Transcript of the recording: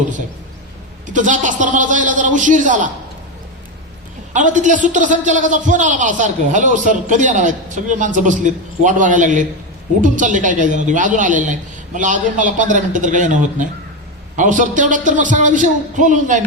होतो साहेब. तिथं जात असताना मला जायला जरा उशीर झाला आणि मग तिथल्या सूत्रसंचालकाचा फोन आला मला सारखं, हॅलो सर, कधी येणार आहेत? सगळे माणसं बसलेत, वाट बघायला लागलेत, उठून चालले काय काय जण, तुम्ही अजून आलेले नाही. मला अजून मला 15 मिनिटं तर काही येणं होत नाही. अहो सर, तेवढ्यात तर मग सगळा विषय खोल होऊन जाईल.